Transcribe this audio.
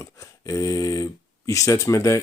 İşletmede.